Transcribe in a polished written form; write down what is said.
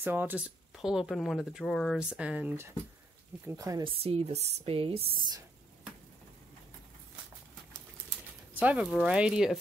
So I'll just pull open one of the drawers and you can kind of see the space. So I have a variety of